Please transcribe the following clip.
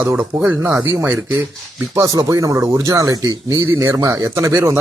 அதோட புகழ் இன்னும் அதிகமாக இருக்கு. பிக் பாஸ்ல போய் நம்மளோட ஒரிஜினாலிட்டி, நீதி, நேர்மை எத்தனை பேர் வந்தாலும்.